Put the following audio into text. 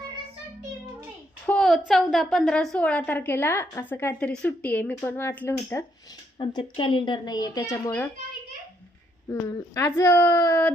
हो, 14, 15, 16 तारखेला असं काहीतरी सुट्टी आहे. मी पण वाचलं होतं. आमच्यात कॅलेंडर नाही आहे त्याच्यामुळं. आज.